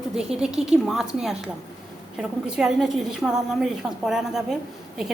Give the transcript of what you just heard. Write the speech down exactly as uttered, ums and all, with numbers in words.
একটু দেখিয়ে দিই কী কী মাছ নিয়ে আসলাম। সেরকম কিছু আনি না, ইলিশ মাছ আনলাম, ইলিশ মাছ পরে আনা যাবে। এখানে।